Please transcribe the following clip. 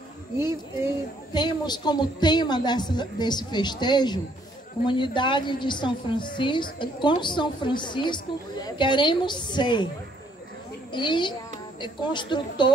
E temos como tema desse festejo, Comunidade de São Francisco, com São Francisco queremos ser e construtor.